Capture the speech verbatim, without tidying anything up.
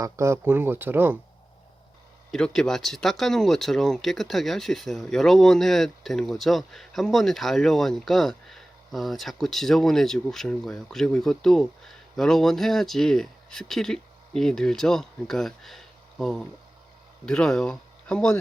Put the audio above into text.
아까 보는 것처럼 이렇게 마치 닦아놓은 것처럼 깨끗하게 할 수 있어요. 여러 번 해야 되는 거죠. 한 번에 다 하려고 하니까 어, 자꾸 지저분해지고 그러는 거예요. 그리고 이것도 여러 번 해야지 스킬이 늘죠. 그러니까 어, 늘어요. 한 번에.